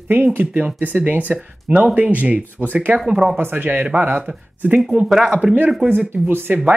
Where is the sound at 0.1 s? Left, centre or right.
Right.